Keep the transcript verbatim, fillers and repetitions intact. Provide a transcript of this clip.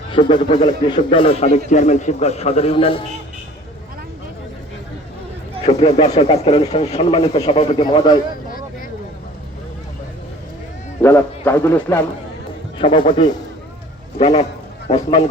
শিবগঞ্জ উপজেলা কৃষক দল ও সাবেক চেয়ারম্যান, শিবগঞ্জ সদর ইউনিয়ন। সুপ্রিয় দর্শক, আজকের অনুষ্ঠানের সম্মানিত সভাপতি মহোদয় জনাব জাহিদুল ইসলাম, সভাপতি জনাব ওসমান।